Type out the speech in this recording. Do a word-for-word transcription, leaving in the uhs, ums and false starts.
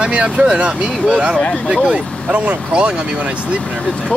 I mean, I'm sure they're not mean, but I don't Well, it's fucking cold. particularly, I don't want them crawling on me when I sleep and everything.